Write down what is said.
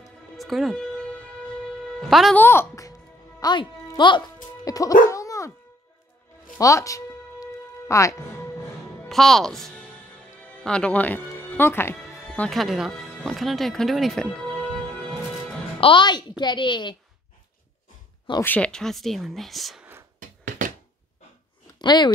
What's going on? Banner, look! Oi, look! I put the film on. Watch. Right. Pause. Oh, I don't want it. Okay. Well, I can't do that. What can I do? Can I do anything? Oi, get here. Oh shit, try stealing this. Here we